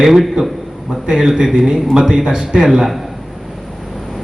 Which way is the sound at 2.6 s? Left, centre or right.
Centre.